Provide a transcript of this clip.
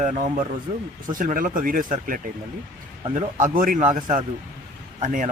November రోజు social మీడియాలో ఒక వీడియో సర్క్యులేట్ అయిందండి. అందులో అఘోరి నాగసాధు అనే